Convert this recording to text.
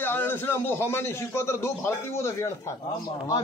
આ અણસણા મો હમાની શિકોતર દો ભાળતી હોય તો વેણ થાય. આ.